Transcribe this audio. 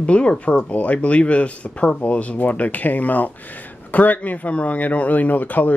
Blue or purple? I believe it's the purple is what that came out. Correct me if I'm wrong, I don't really know the colors.